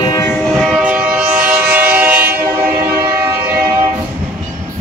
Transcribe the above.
(no speech)